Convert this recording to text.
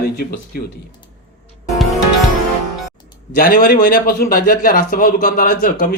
यांची उपस्थिती होती. जानेवारी महिन्यापासून राज्यातल्या रास्तभाव दुकानदारांचं कमिशन.